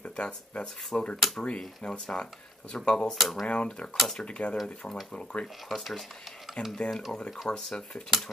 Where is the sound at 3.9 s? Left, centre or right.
Centre.